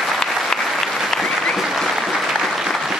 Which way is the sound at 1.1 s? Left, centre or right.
Centre.